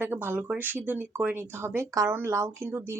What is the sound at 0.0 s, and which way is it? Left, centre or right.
Speech, right.